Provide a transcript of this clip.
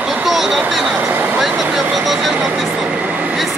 То на ты начал. Поэтому я продолжаю на ты. Если